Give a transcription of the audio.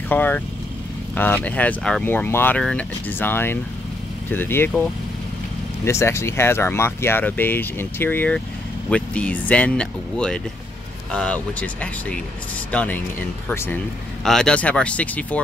Car. It has our more modern design to the vehicle. This actually has our Macchiato beige interior with the Zen wood, which is actually stunning in person. It does have our 64